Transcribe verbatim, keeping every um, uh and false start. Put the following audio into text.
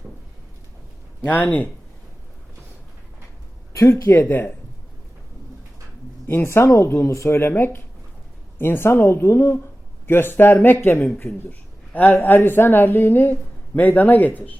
Yani Türkiye'de insan olduğunu söylemek, insan olduğunu göstermekle mümkündür. Er, er isen erliğini meydana getir.